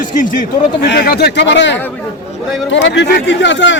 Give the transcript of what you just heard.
কিনছি, তোরা তো বিবেক আছে একেবারে, তোরা বিবেক কিনছি আছে।